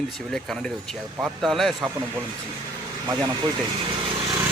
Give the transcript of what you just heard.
இருந்துச்சு வெளியே கண்ணாடியில் வச்சு. அதை பார்த்தாலே சாப்பிடணும் போல இருந்துச்சு. மதியானம் போயிட்டு.